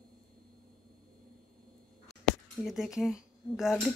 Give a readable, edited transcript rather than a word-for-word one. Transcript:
ये देखें गार्लिक।